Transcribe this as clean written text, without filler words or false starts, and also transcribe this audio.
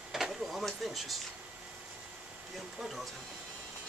Why do all my things just be unplugged all the time?